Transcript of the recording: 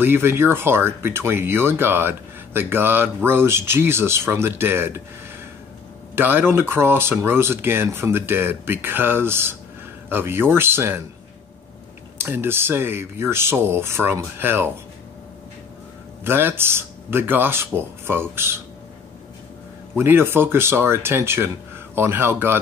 Believe in your heart between you and God that God rose Jesus from the dead, died on the cross and rose again from the dead because of your sin and to save your soul from hell. That's the gospel, folks. We need to focus our attention on how God